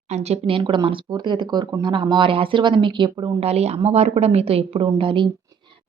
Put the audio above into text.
అని చెప్పి నేను కూడా మనస్ఫూర్తిగా అయితే కోరుకుంటున్నాను. అమ్మవారి ఆశీర్వాదం మీకు ఎప్పుడు ఉండాలి, అమ్మవారు కూడా మీతో ఎప్పుడు ఉండాలి.